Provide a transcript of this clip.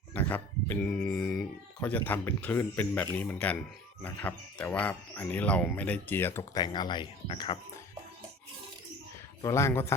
นะครับ เป็นเขาจะทำเป็นคลื่นเป็นแบบนี้เหมือนกันนะครับ แต่ว่าอันนี้เราไม่ได้เจียตกแต่งอะไรนะครับ ตัวล่างก็